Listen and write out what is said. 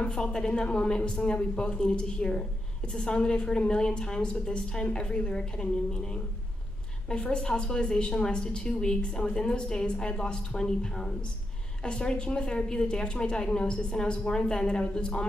Felt that in that moment it was something that we both needed to hear. It's a song that I've heard a million times, but this time every lyric had a new meaning. My first hospitalization lasted 2 weeks, and within those days I had lost 20 pounds. I started chemotherapy the day after my diagnosis, and I was warned then that I would lose all